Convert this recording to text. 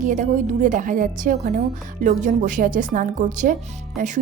গিয়ে দেখো ওই দূরে দেখা যাচ্ছে, ওখানেও লোকজন বসে আছে, স্নান করছে।